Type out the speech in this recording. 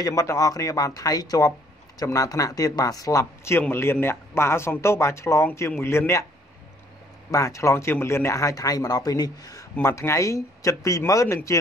យមិត្តទាំងអស់គ្នាបាទថៃជាប់ចំណាត់ថ្នាក់ទៀតបាទស្លាប់ជាង1លាននាក់បាទសុំទោសបាទឆ្លងជាង1លាននាក់បាទឆ្លងជាង1លាននាក់ហើយថៃមកដល់ពេលនេះមួយថ្ងៃជិត20000និងជាង។